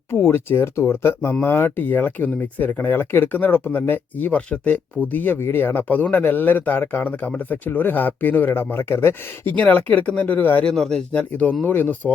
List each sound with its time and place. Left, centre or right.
0.1 s speech: left
10.7 s speech: centre